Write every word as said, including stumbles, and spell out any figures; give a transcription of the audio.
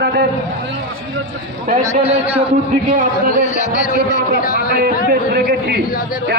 আপনাদের প্যান্ডেলের চতুর্দিকে আপনাদের দেখার জন্য আমরা ফাঁকা স্পেস রেখেছি।